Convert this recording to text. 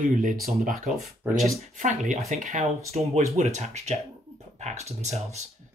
Lids on the back of, which is, frankly, I think how Stormboyz would attach jet packs to themselves.